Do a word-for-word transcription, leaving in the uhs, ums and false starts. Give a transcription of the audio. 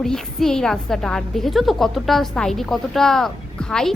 রিক্সি এই রাস্তাটা। আর দেখেছো তো কতটা সাইডে কতটা খাই।